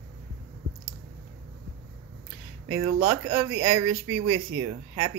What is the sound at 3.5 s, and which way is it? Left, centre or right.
Speech, right.